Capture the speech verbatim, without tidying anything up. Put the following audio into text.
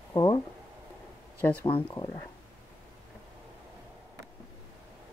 or just one color.